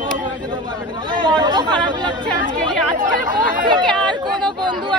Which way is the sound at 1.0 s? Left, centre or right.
Centre.